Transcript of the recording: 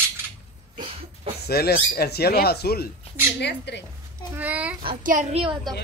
El cielo es azul. Celeste. Aquí arriba está.